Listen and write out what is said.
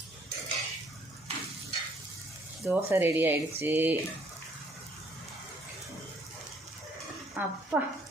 Dosa ready ஆயிடுச்சு. அப்பா.